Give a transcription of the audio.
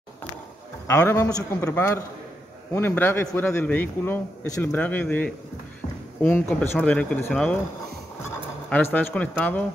Ahora vamos a comprobar un embrague fuera del vehículo. Es el embrague de un compresor de aire acondicionado. Ahora está desconectado.